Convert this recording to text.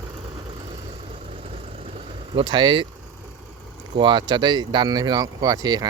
รถไถ กว่าจะได้ดันนะพี่น้องเพราะว่าเทหา